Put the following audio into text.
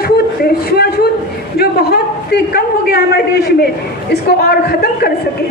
छुआछूत जो बहुत कम हो गया हमारे देश में, इसको और ख़त्म कर सके।